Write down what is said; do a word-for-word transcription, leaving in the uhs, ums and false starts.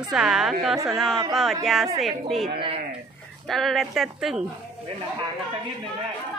ษากศนปลอดยาเสพติด ตะเล็ดแต่ตึง เว้นห่างกันสักนิดนึงได้